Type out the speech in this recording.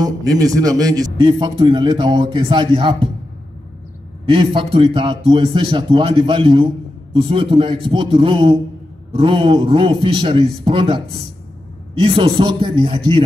Mimi sina mengi. Hii factory inaleta wawekezaji hapa. Hii factory itatuwezesha tu add value, tusiwe tuna export raw fisheries products. Hizo zote ni ajira.